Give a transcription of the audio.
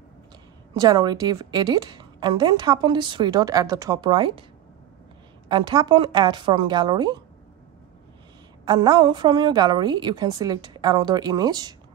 Generative Edit, and then tap on this three dot at the top right and tap on Add from Gallery. And now from your gallery, you can select another image.